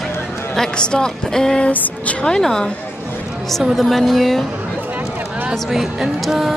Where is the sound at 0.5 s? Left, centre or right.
Centre.